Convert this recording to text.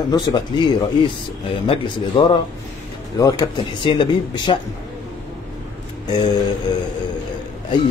نسبت لرئيس مجلس الإدارة اللي هو الكابتن حسين لبيب بشأن أي.